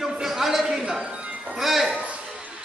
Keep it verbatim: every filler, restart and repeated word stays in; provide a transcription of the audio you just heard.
Für alle Kinder. Drei.